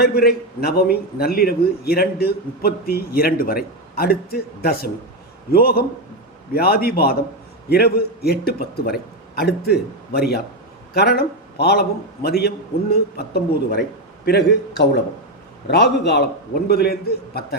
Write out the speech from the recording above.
வளர்பிறை நவமி நள்ளிரவு 2:32 வரை. அடுத்து தசமி. யோகம் வியாதிபாதம் இரவு 8:10 வரை. அடுத்து வரியான். கரணம் பாலவம் மதியம் 1:19 வரை. பிறகு கௌளவம். ராகு காலம் 9லேருந்து 10:30.